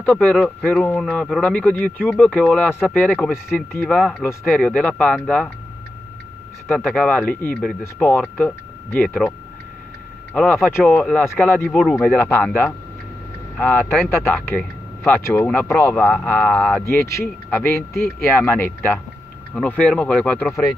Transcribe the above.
Per un amico di YouTube che voleva sapere come si sentiva lo stereo della Panda 70 cavalli Hybrid Sport dietro. Allora faccio la scala di volume della Panda a 30 tacche, faccio una prova a 10, a 20 e a manetta. Sono fermo con le quattro frecce.